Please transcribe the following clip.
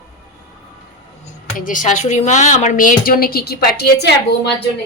এই যে শাশুড়ি মা আমার মেয়ের জন্য কি কি পাঠিয়েছে আর বৌমার জন্য।